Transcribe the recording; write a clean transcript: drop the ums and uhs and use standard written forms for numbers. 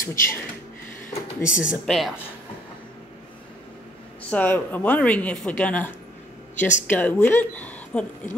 Which this is about. So I'm wondering if we're going to just go with it, but it